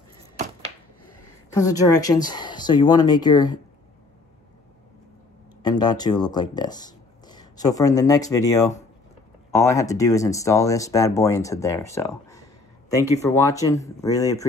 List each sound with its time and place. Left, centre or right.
1.5 s speech: centre
5.6 s speech: centre